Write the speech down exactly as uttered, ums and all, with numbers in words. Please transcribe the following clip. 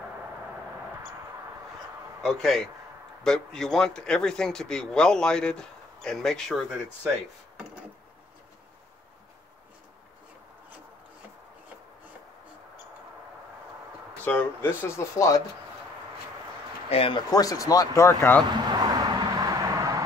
Okay, but you want everything to be well lighted and make sure that it's safe. So this is the flood, and of course it's not dark out.